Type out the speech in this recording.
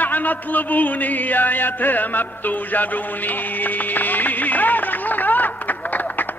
اطلبوني يا يتامى بتوجدوني.